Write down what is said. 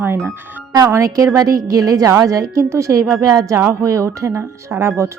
হয় না। হ্যাঁ, অনেকের বাড়ি গেলে যাওয়া যায়, কিন্তু সেইভাবে আর যাওয়া হয়ে ওঠে না সারা বছর।